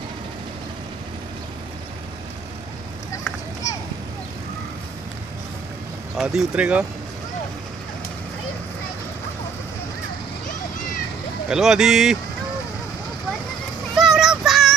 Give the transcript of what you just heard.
आदि उतरेगा। हेलो आदि।